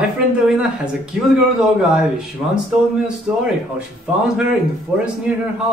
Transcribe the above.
My friend Delina has a cute girl dog Ivy. She once told me a story how she found her in the forest near her house.